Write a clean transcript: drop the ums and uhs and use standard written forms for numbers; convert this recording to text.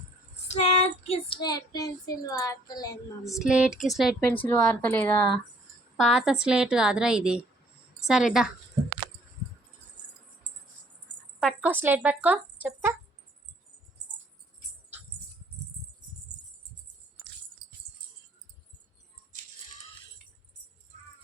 స్లేట్కి slate pencil వాడతలేదు mummy. స్లేట్కి slate pencil వాడతలేదా? పాత slate కాదురా ఇది. సరే దా, పట్టుకో, స్లేట్ పట్టుకో, చెప్తా.